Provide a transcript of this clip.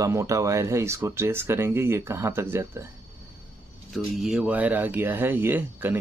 मोटा वायर है, इसको ट्रेस करेंगे ये कहाँ तक जाता है। तो ये वायर आ गया है, ये कनेक्ट।